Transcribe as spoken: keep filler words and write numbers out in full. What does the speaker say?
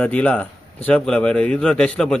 Dila. Sab kala bai ira desla mo.